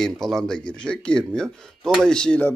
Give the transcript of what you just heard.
falan da girecek. Girmiyor. Dolayısıyla